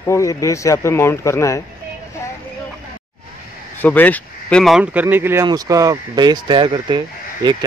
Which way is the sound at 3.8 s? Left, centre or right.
Centre.